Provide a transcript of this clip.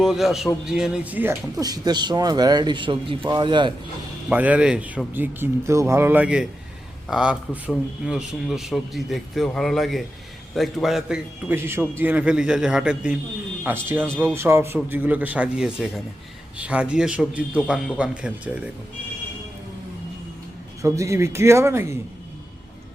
যা সবজি এনেছি, এখন তো শীতের সময় ভ্যারাইটির সবজি পাওয়া যায় বাজারে, সবজি কিনতেও ভালো লাগে আর খুব সুন্দর সুন্দর সবজি দেখতেও ভালো লাগে। তাই একটু বাজার থেকে একটু বেশি সবজি এনে ফেলি যায় যে হাটের দিন। আর শ্রেয়াংশবাবু সব সবজিগুলোকে সাজিয়েছে এখানে, সাজিয়ে সবজির দোকান দোকান খেলছে। দেখুন, সবজি কি বিক্রি হবে নাকি?